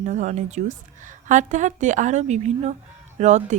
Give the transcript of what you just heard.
ধরনের জুস। হাঁটতে হাঁটতে আরও বিভিন্ন রথ।